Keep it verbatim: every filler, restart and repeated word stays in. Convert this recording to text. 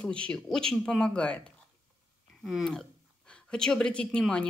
Случае очень помогает. Хочу обратить внимание.